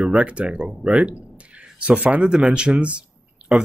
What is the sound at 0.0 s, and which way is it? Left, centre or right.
Speech, centre.